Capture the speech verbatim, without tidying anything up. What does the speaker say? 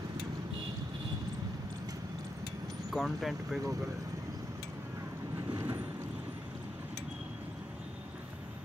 Content ભેગો કરે.